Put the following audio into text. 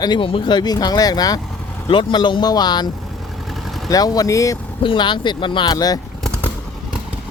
อันนี้ผมเพิ่งเคยวิ่งครั้งแรกนะ รถมาลงเมื่อวาน แล้ววันนี้เพิ่งล้างเสร็จมันมาดๆเลย